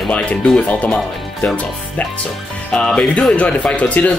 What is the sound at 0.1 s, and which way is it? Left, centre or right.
Speech, centre.